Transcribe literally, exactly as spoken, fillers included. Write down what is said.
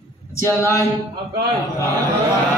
Chiang lai.